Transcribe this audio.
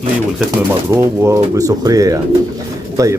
والختم المضروب وبسخريه يعني. طيب.